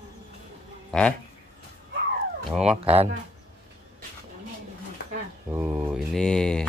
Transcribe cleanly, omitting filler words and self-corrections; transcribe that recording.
Hah? Mau makan? Tuh, ini.